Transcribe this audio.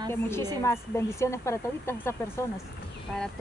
Que muchísimas bendiciones para todas esas personas. Para.